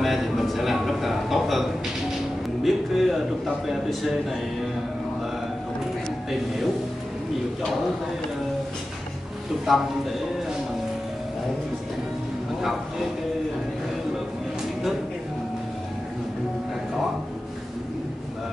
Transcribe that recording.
Nay thì mình sẽ làm rất là tốt hơn. Mình biết cái trung tâm PATC này là cũng tìm hiểu nhiều chỗ cái trung tâm để mình học cái lượng kiến thức mình đang có.